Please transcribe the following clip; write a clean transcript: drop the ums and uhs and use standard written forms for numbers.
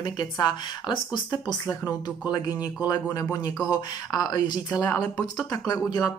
Mi kecá, ale zkuste poslechnout tu kolegyni, kolegu nebo někoho a říct, hele, ale pojď to takhle udělat.